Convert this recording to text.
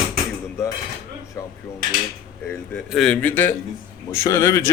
Yılında şampiyonluğu elde Bir de ettiğiniz maçın şöyle bir